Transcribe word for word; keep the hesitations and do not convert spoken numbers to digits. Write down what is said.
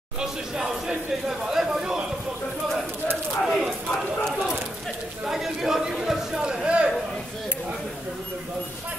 Proszę śmiało, szybciej, lewa, lewa, już do przodu, Daniel, wychodzimy na ścianę, hej!